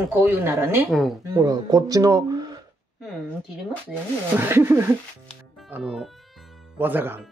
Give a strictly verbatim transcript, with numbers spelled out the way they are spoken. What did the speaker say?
こういうならね。うん。ほら、こっちの。うん、切れますよね。あの、技がある。